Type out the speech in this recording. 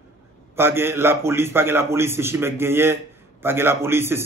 Pa gen lapolis, pa gen lapolis, se chimè k genyen, pa gen lapolis, se.